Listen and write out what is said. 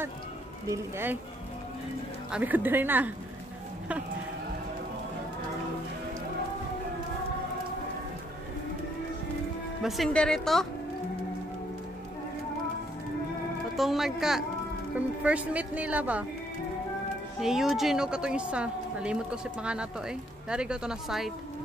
Dili ay. Abi ko diri na. Basin diri to. Katong nagka from first meet nila ba? Ni Eugene o katong isa. Nalimot ko si pangalan to eh. Dari ko to na side.